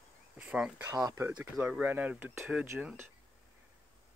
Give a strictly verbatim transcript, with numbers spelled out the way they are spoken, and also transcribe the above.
The front carpet because I ran out of detergent.